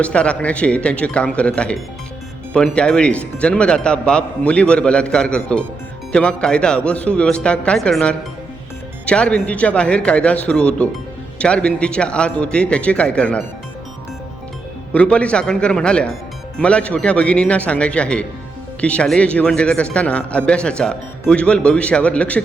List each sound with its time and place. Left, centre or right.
0.0 s speech: centre
14.9 s speech: centre